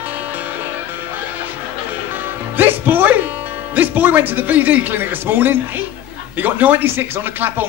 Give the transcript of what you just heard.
This boy went to the VD clinic this morning. He got 96 on a clap-on.